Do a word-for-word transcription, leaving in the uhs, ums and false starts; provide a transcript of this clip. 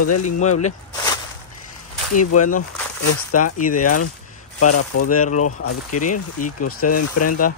Del inmueble. Y bueno, está ideal para poderlo adquirir y que usted emprenda.